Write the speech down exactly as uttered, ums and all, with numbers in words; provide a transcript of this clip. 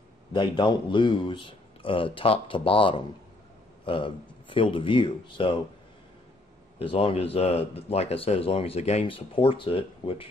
They don't lose uh, top to bottom uh, field of view. So as long as, uh, like I said, as long as the game supports it, which